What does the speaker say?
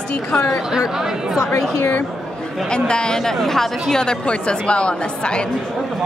SD card or slot right here. And then you have a few other ports as well on this side.